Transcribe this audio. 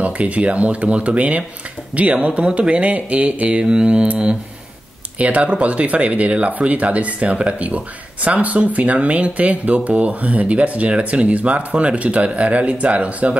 Che gira molto molto bene, gira molto molto bene e a tal proposito vi farei vedere la fluidità del sistema operativo. Samsung finalmente, dopo diverse generazioni di smartphone, è riuscito a realizzare un sistema